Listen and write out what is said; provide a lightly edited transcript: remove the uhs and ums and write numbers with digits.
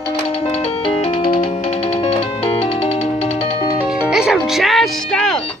It's some trash stuff.